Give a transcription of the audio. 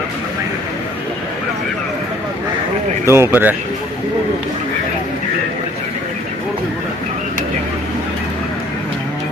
ഇത് മൂപ്പരെ.